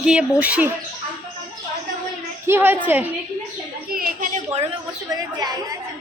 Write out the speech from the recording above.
গিয়ে বসি। কি হয়েছে? এখানে গরমে বসে বসে জায়গা আছে।